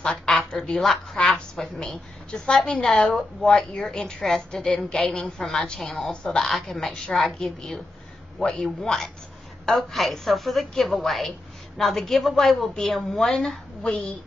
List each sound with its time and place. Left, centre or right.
0.0 s speech: centre
1.2 s speech: centre
1.8 s a woman's voice: centre
3.0 s speech: left
3.5 s a woman's voice: centre
4.6 s a woman's voice: centre
8.6 s a woman's voice: centre